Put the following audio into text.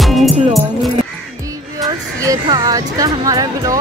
जी viewers, ये था आज का हमारा व्लॉग।